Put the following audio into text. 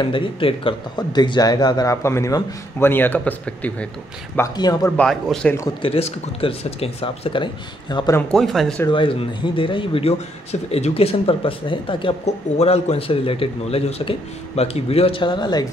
अंदर ही ट्रेड करता हुआ दिख जाएगा, अगर आपका मिनिमम 1 ईयर का पर्सपेक्टिव है तो। बाकी यहाँ पर बाय और सेल खुद के रिस्क, खुद के रिसर्च के हिसाब से करें। यहाँ पर हम कोई फाइनेंशियल एडवाइस नहीं दे रहे, ये वीडियो सिर्फ एजुकेशन पर्पस से है ताकि आपको ओवरऑल कॉइन से रिलेटेड नॉलेज हो सके। बाकी वीडियो अच्छा लगा लाइक।